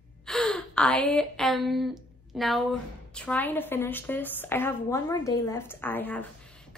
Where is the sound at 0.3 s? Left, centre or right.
Centre.